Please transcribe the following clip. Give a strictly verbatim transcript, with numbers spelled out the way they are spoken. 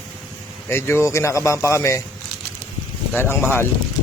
Medyo kinakabahan pa kami dahil ang mahal.